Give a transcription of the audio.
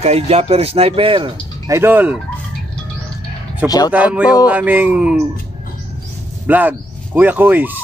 Kay Japer Sniper, Idol. Suportahan mo yung aming vlog, Kuya Kuys.